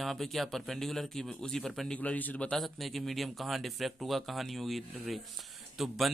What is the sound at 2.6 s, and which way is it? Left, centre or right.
Speech, centre.